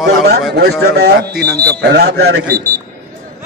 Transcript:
बल out भएको छ। 3 अङ्क। राम जानकी।